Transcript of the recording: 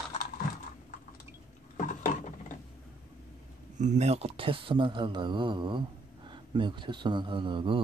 매우 테스트만 하려고. 매우 테스트만 하려고.